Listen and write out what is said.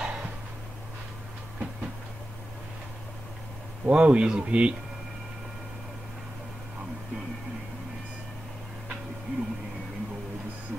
Whoa, easy Pete. I'm done playing nice. If you don't hand Ringo over soon.